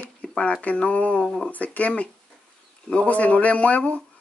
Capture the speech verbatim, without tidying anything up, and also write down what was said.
Y para que no se queme. Luego, si no le muevo,